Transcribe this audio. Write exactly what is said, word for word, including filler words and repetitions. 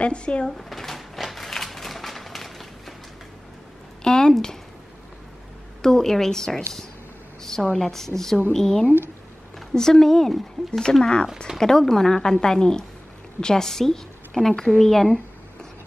Pencil. And two erasers. So, let's zoom in. Zoom in. Zoom out. Kadog mo na nga kanta ni Jessie. Kanang Korean.